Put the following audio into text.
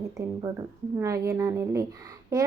ತಿನ್ಬೋದು. ಹಾಗೆ ನಾನಿಲ್ಲಿ.